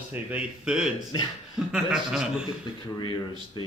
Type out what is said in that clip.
TV thirds. Let's just look at the career of Steve.